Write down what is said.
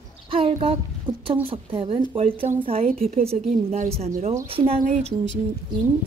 팔각 구층 석탑은 월정사의 대표적인 문화유산으로 신앙의 중심인.